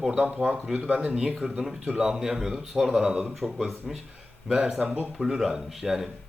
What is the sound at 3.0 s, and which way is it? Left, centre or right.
Speech, centre.